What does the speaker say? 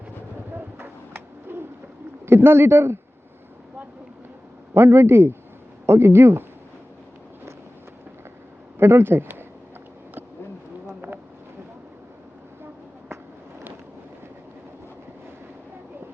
कितना litre? 120. Okay, give petrol check.